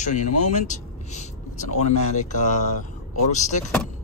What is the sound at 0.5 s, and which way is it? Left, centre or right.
Vehicle, left.